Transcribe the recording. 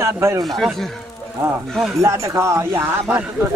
हात भैरवनाथ। हाँ, ला देखा, यहाँ बात।